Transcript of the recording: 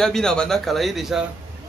Bina banda kala ye déjà.